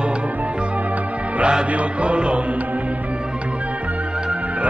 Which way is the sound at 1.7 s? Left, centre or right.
Right.